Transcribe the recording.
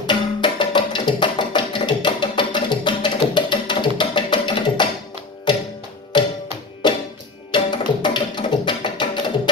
(no speech)